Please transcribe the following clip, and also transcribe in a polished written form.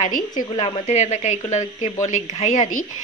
যেগুলো আমাদের এলাকায় এগুলোকে বলে ঘাইয়ারি।